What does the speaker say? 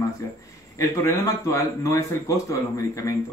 El problema actual no es el costo de los medicamentos.